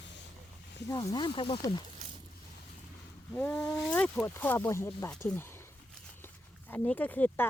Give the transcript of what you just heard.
พี่น้องงามครับบ่พุ่น เอ้ยโผดพ่อบ่เห็ดบาดที่นี่ อันนี้ก็คือตา